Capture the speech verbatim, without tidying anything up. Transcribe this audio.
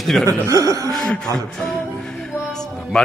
이라니. 가족 사진.